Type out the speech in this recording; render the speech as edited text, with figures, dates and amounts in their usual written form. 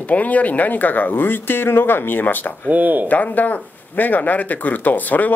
ぼんやり何かが浮いているのが見えました。だんだん目が慣れてくると、それは